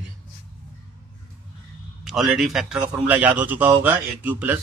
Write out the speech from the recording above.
Already factor का formula याद हो चुका होगा, a cube plus।